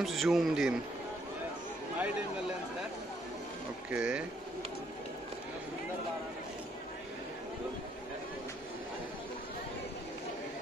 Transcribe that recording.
Zoomed in. Wide angle lens है। Okay.